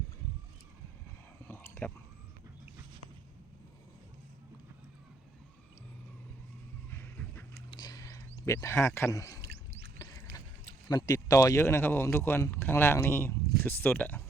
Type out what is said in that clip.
ครับ เบ็ด5 คัน มันติดต่อเยอะนะครับผมทุกคนข้างล่างนี่สุดๆอ่ะ